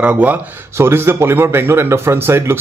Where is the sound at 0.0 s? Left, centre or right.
Right.